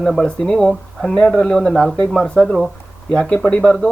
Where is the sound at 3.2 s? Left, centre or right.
Centre.